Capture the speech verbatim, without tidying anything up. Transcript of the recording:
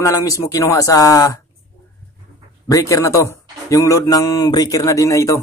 Na lang mismo kinuha sa breaker na to. Yung load ng breaker na din na ito.